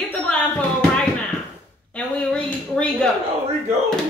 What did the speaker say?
Get the blindfold right now. And we re-go. Re-go.